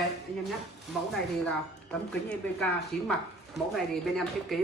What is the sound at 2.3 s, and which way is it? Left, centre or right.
Speech, centre.